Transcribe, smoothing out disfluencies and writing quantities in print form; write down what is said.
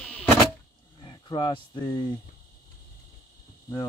Across the mill.